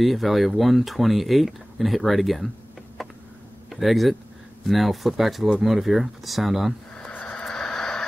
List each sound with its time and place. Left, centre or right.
0.0 s speech: centre
3.7 s speech: centre
7.1 s vehicle: left
7.4 s a sound: centre